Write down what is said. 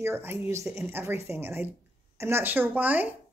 Here I use it in everything, and I'm not sure why.